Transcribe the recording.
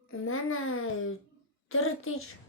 У мене 3000.